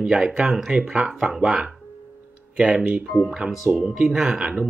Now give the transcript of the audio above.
ยายกั้งให้พระฟังว่า แกมีภูมิธรรมสูงที่น่าอนุ